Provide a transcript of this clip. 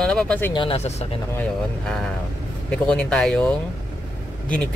Napapansin nyo, nasa sasakyan ako ngayon. May kukunin tayong guinea.